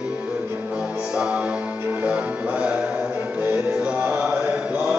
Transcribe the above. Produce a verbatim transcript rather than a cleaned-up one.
Could not stand and let his life.